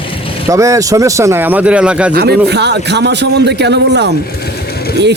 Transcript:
তবে সমস্যা নাই আমাদের এলাকার যে আমি কোনো খামার সম্বন্ধে কেন বললাম, এই।